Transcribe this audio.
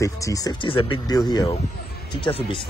Safety. Safety is a big deal here. Teachers will be.